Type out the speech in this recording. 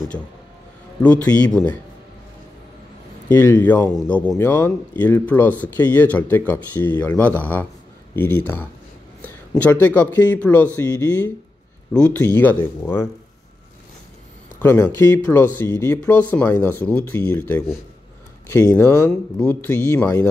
그죠? 루트 2분의 1, 0 넣어보면 1 플러스 k의 절대값이 얼마다? 1이다. 그럼 절대값 k 플러스 1이 루트 2가 되고, 그러면 k 플러스 1이 플러스 마이너스 루트 2일 때고 k는 루트 2 마이너스.